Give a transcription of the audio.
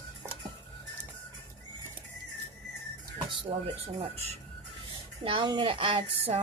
I just love it so much. Now I'm gonna add some.